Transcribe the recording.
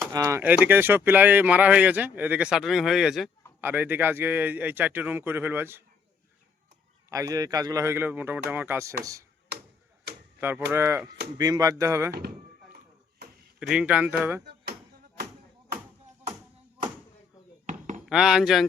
এইদিকে সব প্লাই মারা হয়ে গেছে, এদিকে শাটারিং হয়ে গেছে। আর এইদিকে আজকে এই চারটে রুম করে ফেলবো আজ। আজকে এই কাজগুলো হয়ে গেলে মোটামুটি আমার কাজ শেষ। তারপরে বিম বাঁধতে হবে, রিং টানতে হবে। হ্যাঁ, আনছি আনছি।